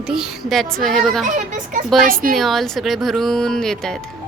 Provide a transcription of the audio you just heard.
That's why. हे बघा, बसने ऑल सगळे भरून येत आहेत.